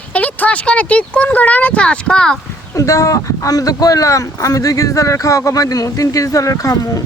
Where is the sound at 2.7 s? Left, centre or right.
Left.